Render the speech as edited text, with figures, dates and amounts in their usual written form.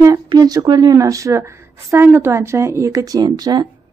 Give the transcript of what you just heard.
编织规律呢是3个短针一个减针。